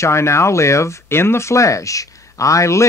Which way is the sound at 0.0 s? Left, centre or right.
Left.